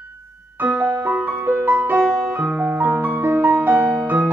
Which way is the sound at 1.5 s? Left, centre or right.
Right.